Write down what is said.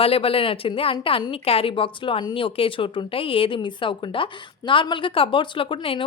భలే భలే నచ్చింది. అంటే అన్ని క్యారీ బాక్స్లో అన్నీ ఒకే చోటు ఉంటాయి. ఏది మిస్ అవ్వకుండా. నార్మల్గా కబోర్డ్స్లో కూడా నేను